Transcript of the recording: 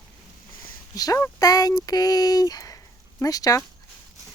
Жовтенький. Ну що,